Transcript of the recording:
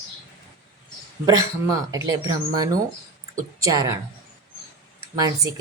બ્રહ્મ એટલે બ્રહ્મનું ઉચ્ચારણ માનસિક.